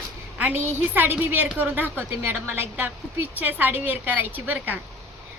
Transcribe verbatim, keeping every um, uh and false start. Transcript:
आणि ही साडी मी वेअर करून दाखवते मॅडम. मला एकदा खूप इच्छा आहे साडी वेअर करायची बरं का.